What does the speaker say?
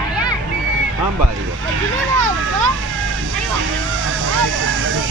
Amba aliwa.